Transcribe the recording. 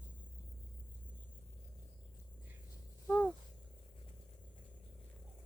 โอ้